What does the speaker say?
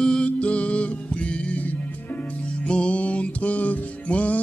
Te prie, montre-moi.